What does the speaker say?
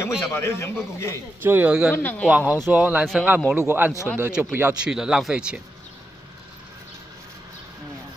就有一个网红说，男生按摩如果按蠢的就不要去了，浪费钱。